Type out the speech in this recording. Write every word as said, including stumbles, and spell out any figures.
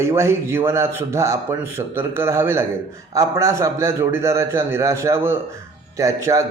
वैवाहिक जीवनात सुद्धा आपण सतर्क राहावे लागेल. आपणास आपल्या जोडीदाराच्या निराशा व त्याच्या.